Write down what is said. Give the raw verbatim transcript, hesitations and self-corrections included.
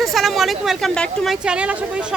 আসসালামু আলাইকুম, welcome back to my channel. আশা করি।